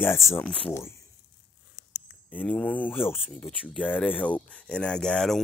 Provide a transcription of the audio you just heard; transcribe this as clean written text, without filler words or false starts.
Got something for you. Anyone who helps me, but you gotta help, and I gotta